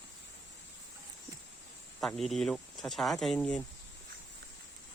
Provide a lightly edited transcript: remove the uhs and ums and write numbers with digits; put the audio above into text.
ตักดีๆลูก ช้าๆ ใจเย็นๆ